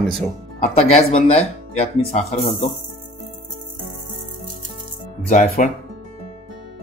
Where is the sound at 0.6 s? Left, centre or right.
Left.